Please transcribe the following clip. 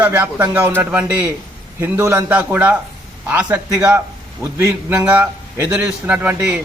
వ్యాప్తంగా ఉన్నటువంటి హిందువులంతా కూడా ఆసక్తిగా ఉద్విగ్నంగా ఎదురుస్తున్నటువంటి.